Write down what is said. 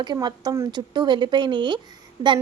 మొత్తం చుట్టూ వెళ్ళిపోయినాయి. దాన్ని.